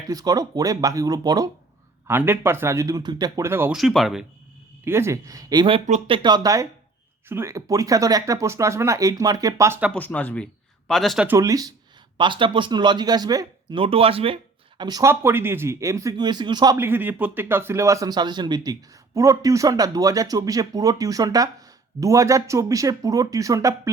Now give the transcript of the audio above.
Practice করো, করে বাকিগুলো পড়ো, 100%। আর যদি তুমি ঠিকঠাক পড়ে থাকো, অবশ্যই পারবে, ঠিক আছে? এইভাবে প্রত্যেকটা অধ্যায়, শুধু পরীক্ষা তো একটা প্রশ্ন আসবে না, 8 মার্কের পাঁচটা প্রশ্ন আসবে, 5 আটটা 40, পাঁচটা প্রশ্ন লজিক আসবে, নোটও আসবে। আমি সব করে দিয়েছি, এমসিকিউ এসিকিউ সব লিখে দিয়েছি, প্রত্যেকটা syllabus and suggestion ভিত্তিক। পুরো টিউশনটা 2024-এ, পুরো টিউশনটা 2024-এর পুরো টিউশনটা।